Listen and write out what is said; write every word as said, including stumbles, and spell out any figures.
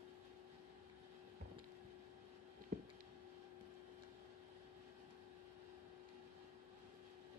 (no speech)